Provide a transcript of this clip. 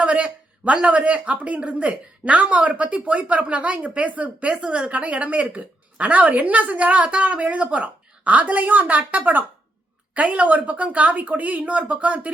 வல்லவர் அப்படின்னு இருந்து நாம அவரை பத்தி பொய் பரப்புனாதான் இங்க பேசுவதற்கான இடமே இருக்கு. ஆனா அவர் என்ன செஞ்சாரோ அதான் நம்ம எழுத போறோம். அதுலயும் அந்த அட்டப்படம் கையில ஒரு பக்கம் காவி கொடியும் இன்னொரு பக்கம்.